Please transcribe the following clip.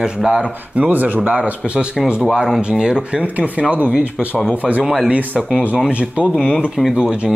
Ajudaram, nos ajudaram, as pessoas que nos doaram dinheiro. Tanto que no final do vídeo, pessoal, eu vou fazer uma lista com os nomes de todo mundo que me doou dinheiro.